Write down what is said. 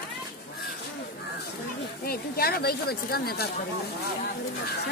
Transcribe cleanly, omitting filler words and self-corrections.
तू क्या रे बाई के बच्ची का मेकअप करेंगे?